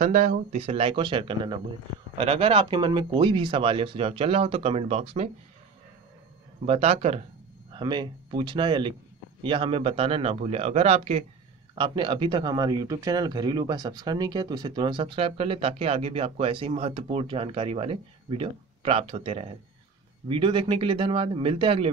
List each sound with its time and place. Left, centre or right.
0.0 s speech: right
6.6 s speech: right